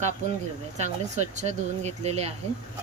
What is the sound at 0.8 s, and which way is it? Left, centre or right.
Speech, right.